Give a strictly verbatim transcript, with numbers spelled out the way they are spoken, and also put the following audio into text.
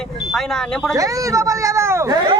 ఆయన నింపడం.